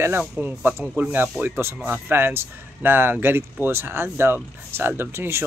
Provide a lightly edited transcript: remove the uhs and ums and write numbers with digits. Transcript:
Alam kung patungkol nga po ito sa mga fans na galit po sa AlDub Nation.